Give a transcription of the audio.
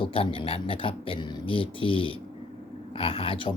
ทุกท่านอย่างนั้นนะครับ เป็นมีดที่ หาชม